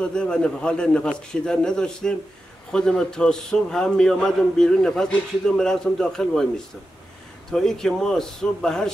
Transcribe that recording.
و حال نفس کشیدن نداشتیم. خودم تا صبح هم می آمدم بیرون نفس می‌کشیدم، می‌رفتم داخل وای میستم تا ای که ما صبح به هر.